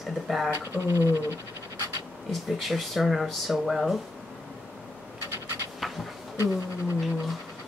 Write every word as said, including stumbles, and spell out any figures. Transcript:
At the back. Oh, these pictures turn out so well. Ooh.